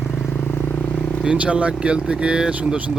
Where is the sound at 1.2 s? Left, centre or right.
Centre.